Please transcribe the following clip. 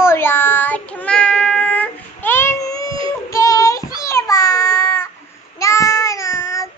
आत्मा इनके सिवा। नाना।